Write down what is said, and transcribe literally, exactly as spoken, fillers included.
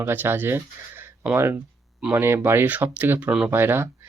কাছে আছে। আমার মানে বাড়ির সব থেকে পুরনো পায়রা।